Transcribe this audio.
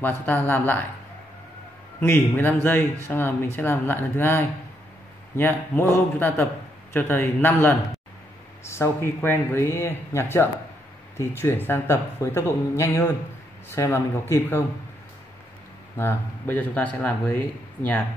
Và chúng ta làm lại, nghỉ 15 giây, xong là mình sẽ làm lại lần thứ hai nhé. Mỗi hôm chúng ta tập cho thầy 5 lần. Sau khi quen với nhạc chậm thì chuyển sang tập với tốc độ nhanh hơn, xem là mình có kịp không. Nào, bây giờ chúng ta sẽ làm với nhạc.